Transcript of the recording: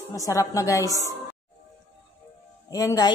Masarap na guys. Ayan guys.